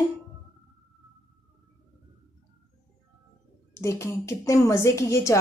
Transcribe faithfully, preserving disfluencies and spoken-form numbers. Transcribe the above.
देखें कितने मज़े की ये चाट।